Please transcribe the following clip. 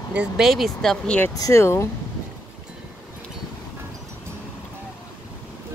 There's baby stuff here too.